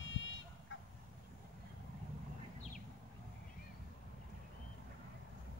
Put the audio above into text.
(no speech)